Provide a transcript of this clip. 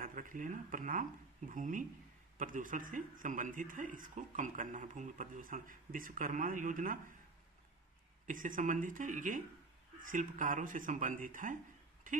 याद रख लेना, प्रणाम भूमि प्रदूषण से संबंधित है, इसको कम करना है भूमि प्रदूषण। विश्वकर्मा योजना किससे संबंधित है? ये शिल्पकारों से संबंधित है, ठीक।